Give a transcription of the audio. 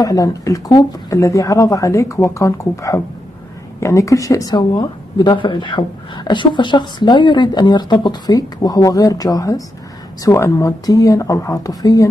فعلا الكوب الذي عرض عليك هو كان كوب حب، يعني كل شيء سواه بدافع الحب. أشوفه شخص لا يريد أن يرتبط فيك وهو غير جاهز، سواء ماديا أو عاطفيا.